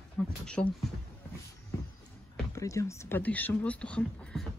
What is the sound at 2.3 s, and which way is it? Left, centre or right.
Speech, centre.